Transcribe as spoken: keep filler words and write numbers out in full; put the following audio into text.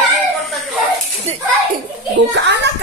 Buka anak.